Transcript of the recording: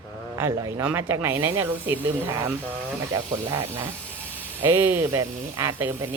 อร่อยเนาะมาจากไหนนะเนี่ยลูกศิษย์ลืมถาม มาจากโคราชนะ เออ แบบนี้เติมไป